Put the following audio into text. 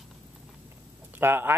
I